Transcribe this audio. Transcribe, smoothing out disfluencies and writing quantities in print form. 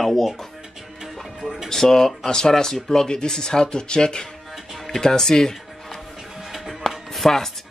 Work. So as far as you plug it, this is how to check. You can see fast.